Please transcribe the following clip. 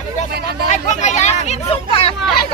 Gua nggak yakin, sumpah.